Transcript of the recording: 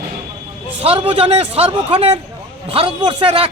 সর্বজনের সর্বক্ষণের ভারতবর্ষের এক।